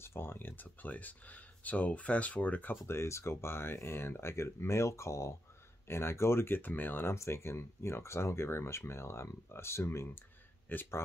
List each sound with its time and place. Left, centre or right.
0.0 s speech: left
2.9 s speech: left
7.2 s speech: left
10.7 s speech: left